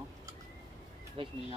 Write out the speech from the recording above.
Guys, may